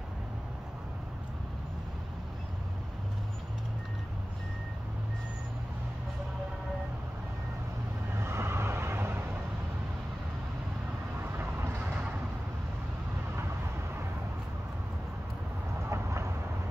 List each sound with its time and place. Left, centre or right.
8.2 s vehicle: right
11.3 s vehicle: right
11.8 s a sound: right
15.9 s vehicle: right